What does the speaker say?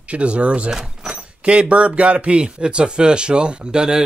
She deserves it. Okay, Burb, gotta pee. It's official. I'm done